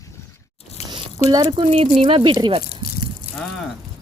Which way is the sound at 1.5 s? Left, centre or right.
Right.